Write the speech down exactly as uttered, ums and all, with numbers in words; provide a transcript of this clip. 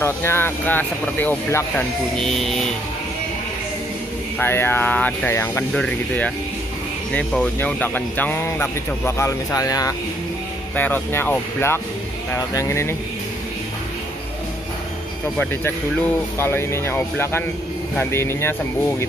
Terotnya ke seperti oblak dan bunyi kayak ada yang kendur gitu ya. Ini bautnya udah kenceng, tapi coba kalau misalnya terotnya oblak, terot yang ini nih, coba dicek dulu. Kalau ininya oblak kan ganti ininya sembuh gitu.